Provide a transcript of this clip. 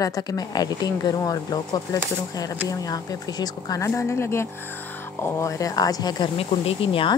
रहा था कि मैं एडिटिंग करूं और ब्लॉग को अपलोड करूं। खैर अभी हम यहाँ पे फिशेज़ को खाना डालने लगे हैं और आज है घर में कुंडे की न्याज।